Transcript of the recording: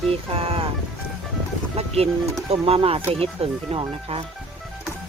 ดีค่ะ มากินต้มมาม่าใส่เห็ดเผิ่งพี่น้องนะคะ